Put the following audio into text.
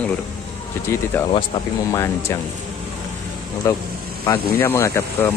lur. Jadi tidak luas tapi memanjang. Untuk panggungnya menghadap ke